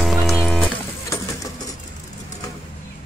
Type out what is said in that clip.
(no speech)